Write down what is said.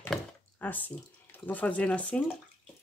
Assim. Vou fazendo assim.